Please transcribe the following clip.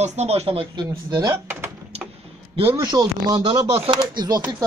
Başlamak istiyorum sizlere. Görmüş olduğum mandala basarak izofix.